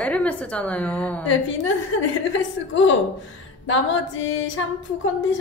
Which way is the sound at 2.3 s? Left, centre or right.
Left.